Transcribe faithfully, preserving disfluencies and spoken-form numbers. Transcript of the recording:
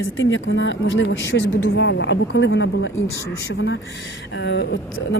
За тим, як вона, можливо, щось будувала, або коли вона була іншою, що вона е, от.